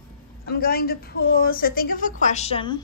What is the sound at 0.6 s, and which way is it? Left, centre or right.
A woman's voice, left.